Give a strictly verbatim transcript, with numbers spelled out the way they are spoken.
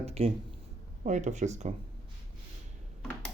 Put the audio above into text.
No i to wszystko.